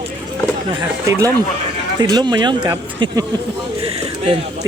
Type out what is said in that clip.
นะคะติดลมติดลมมาย่อมกลับ เริ่ม